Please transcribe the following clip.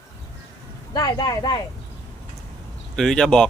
ได้ได้ได้ หรือจะบอก